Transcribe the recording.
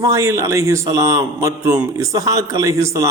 இஸ்மாயில் அலைஹிஸ்ஸலாம் மற்றும் இஸ்ஹாக் அலைஹிஸ்ஸலாம்.